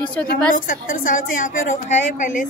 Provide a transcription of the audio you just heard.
हम लोग 70 साल से यहाँ पे है पहले।